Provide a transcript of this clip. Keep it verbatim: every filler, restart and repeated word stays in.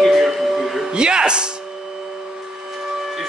Of your computer. Yes!